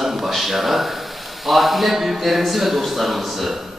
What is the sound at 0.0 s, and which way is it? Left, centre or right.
A man's voice, centre.